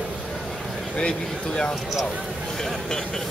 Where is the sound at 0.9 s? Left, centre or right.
Left.